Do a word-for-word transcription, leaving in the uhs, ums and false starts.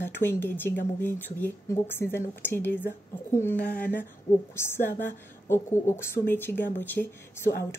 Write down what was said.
Twengaginga mu bintu bye ng'okusinza n'okutendereza, okuŋŋaana, okusaba, okusoma ekigambo kye. So awo.